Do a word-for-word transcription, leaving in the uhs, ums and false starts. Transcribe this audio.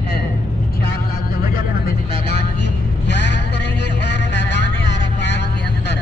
है। इंशाअल्लाह अज़्ज़ा वजल हम इस मैदान की ज़ियारत करेंगे और मैदान अरफात के अंदर।